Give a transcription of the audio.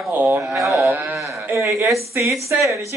ผมนะครับผม AIS c เซ่ในชื่อ